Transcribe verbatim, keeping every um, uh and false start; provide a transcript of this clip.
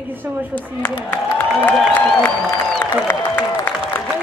Thank you so much. We'll see you again. All the best. I love you. Yeah, thanks.